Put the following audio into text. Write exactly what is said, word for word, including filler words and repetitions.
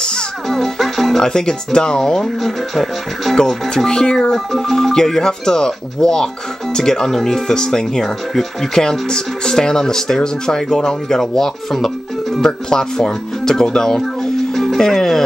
I think it's down. Go through here. Yeah, you have to walk to get underneath this thing here. You, you can't stand on the stairs and try to go down. You gotta walk from the brick platform to go down. And